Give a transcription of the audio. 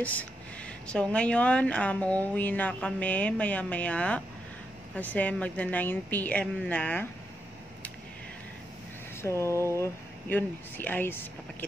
So, ngayon, uuwi na kami maya-maya kasi magna 9 p.m. na. So, yun, si Ice, papakita.